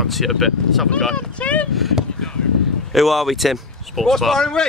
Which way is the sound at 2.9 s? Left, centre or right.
Centre.